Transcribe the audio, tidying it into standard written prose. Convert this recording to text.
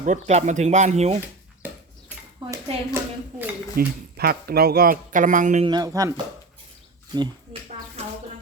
รถกลับมาถึงบ้านหิว หอยแครงหอยแมงภู่ นี่ผักเราก็กระมังหนึ่งนะทุกท่าน นี่ มีปลาเผากำลัง